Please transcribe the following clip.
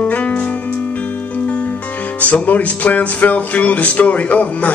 Somebody's plans fell through, the story of my